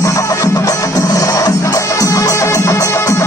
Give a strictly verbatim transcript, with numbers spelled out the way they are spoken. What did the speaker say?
(no speech)